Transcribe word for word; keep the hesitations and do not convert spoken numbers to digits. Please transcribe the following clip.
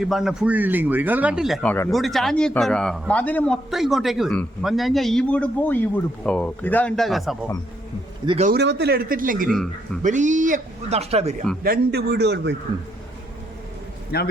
ഈ മണ്ണ് ഫുള്ളിങ് വരും. നിങ്ങൾ കണ്ടില്ലേ? ആ, കണ്ടു. ഇങ്ങോട്ട് ചാഞ്ഞി ആ, ആ. മതില് മൊത്തം ഇങ്ങോട്ടേക്ക് വരും. വന്നു കഴിഞ്ഞാൽ ഈ വീട് പോവും, ഈ വീട് പോവും. ഓക്കെ. ഇതാ ഉണ്ടാകുക സംഭവം. ഇത് ഗൗരവത്തിൽ എടുത്തിട്ടില്ലെങ്കിൽ ഉം, വലിയ നഷ്ടം വരിക. രണ്ട് വീടുകൾ പോയി. ഞാൻ.